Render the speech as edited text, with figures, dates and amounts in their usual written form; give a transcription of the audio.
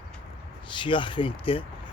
Siyah renkte.